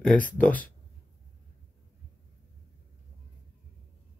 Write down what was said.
Es 2.